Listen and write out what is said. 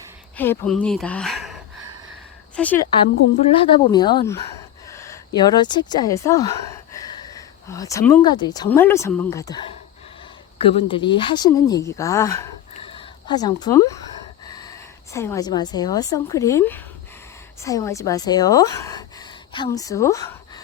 해봅니다. 사실 암 공부를 하다 보면 여러 책자에서 전문가들이, 정말로 전문가들, 그분들이 하시는 얘기가 화장품 사용하지 마세요. 선크림 사용하지 마세요. 향수.